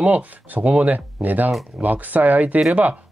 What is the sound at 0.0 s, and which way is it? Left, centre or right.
Speech, right.